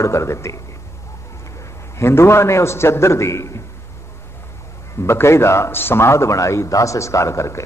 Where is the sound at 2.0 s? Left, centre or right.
Left.